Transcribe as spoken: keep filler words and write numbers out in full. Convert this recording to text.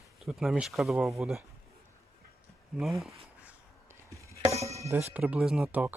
Тут на мішка два буде. Ну, десь приблизно так.